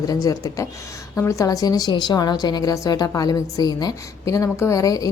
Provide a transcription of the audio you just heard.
മധുരം ചേർത്തിട്ട് നമ്മൾ തിളച്ചതിന് ശേഷമാണ് ചൈന ഗ്രാസുമായിട്ട് ആ പാല് മിക്സ് ചെയ്യുന്നത്. പിന്നെ നമുക്ക് വേറെ